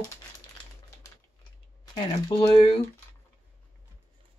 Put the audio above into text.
And a blue.